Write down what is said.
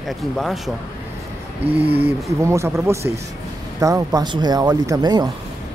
É aqui embaixo, ó. E vou mostrar pra vocês, tá? O Paço Real ali também, ó.